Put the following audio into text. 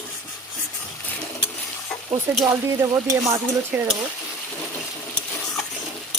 কষে জল দিয়ে দেবো, দিয়ে মাছগুলো ছেড়ে দেবো।